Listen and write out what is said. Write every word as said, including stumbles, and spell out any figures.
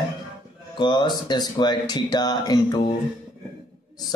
Cos square theta into.